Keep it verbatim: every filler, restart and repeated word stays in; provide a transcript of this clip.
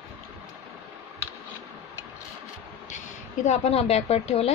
इथं आपण हा बॅक पार्ट ठेवला.